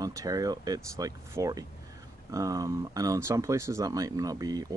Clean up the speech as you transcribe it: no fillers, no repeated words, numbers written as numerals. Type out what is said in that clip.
Ontario, it's like 40. I know in some places that might not be.